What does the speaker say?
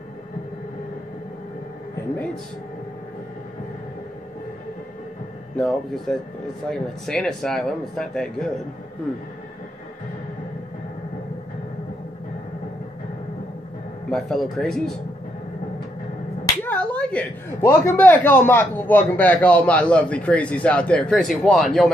Inmates? No, because it's like an insane asylum. It's not that good. My fellow crazies? Yeah, I like it. Welcome back, all my lovely crazies out there. Crazy Juan, yo.